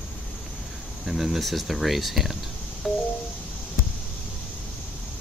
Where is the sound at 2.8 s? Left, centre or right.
Centre.